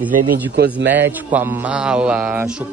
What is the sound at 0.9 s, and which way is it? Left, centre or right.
Speech, centre.